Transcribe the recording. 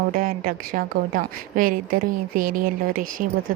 Gowda and రక్షా గౌడ వీరిద్దరూ ఈ సీరియల్లో రిషి.